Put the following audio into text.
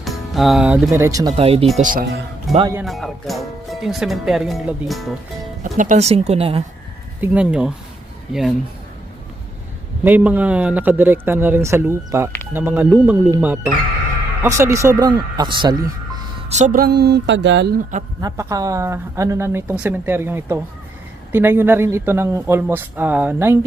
Dumiretso na tayo dito sa bayan ng Argao. Ito yung sementeryo nila dito. At napansin ko na, tignan nyo, yan. May mga nakadirekta na rin sa lupa na mga lumang-luma pa. Actually, sobrang tagal at napaka ano na nitong sementeryong ito. Tinayo na rin ito ng almost 19